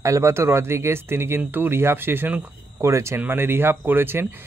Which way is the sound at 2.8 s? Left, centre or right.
Right.